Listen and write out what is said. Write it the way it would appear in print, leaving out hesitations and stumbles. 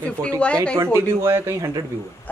50 हुआ है, कहीं 20 भी हुआ है, कहीं 100 भी हुआ है।